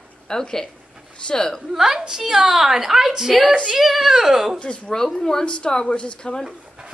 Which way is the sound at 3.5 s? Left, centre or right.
Right.